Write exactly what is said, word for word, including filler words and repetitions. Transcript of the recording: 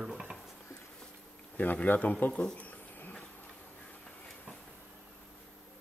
El bote. Cianocrilato un poco.